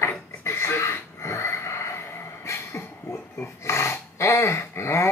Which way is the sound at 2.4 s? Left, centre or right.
Left.